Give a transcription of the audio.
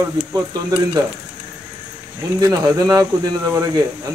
2021ರಿಂದ ಮುಂದಿನ 14 ದಿನದವರೆಗೆ.